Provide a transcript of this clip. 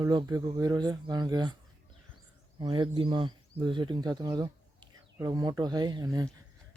Vlog ભેગો કર્યો છે, કારણ કે એક દીમાં બધું સેટિંગ થતું નહોતું. થોડોક મોટો થાય અને.